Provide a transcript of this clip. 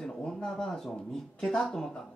の女バージョン見っけたと思ったんだ。